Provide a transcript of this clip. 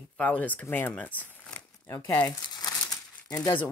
Follow his commandments. Okay? And doesn't